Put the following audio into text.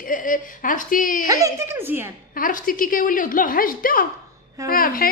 عرفتي؟ حل يديك مزيان. عرفتي كي كيوليو ضلوعها جده؟ بحال.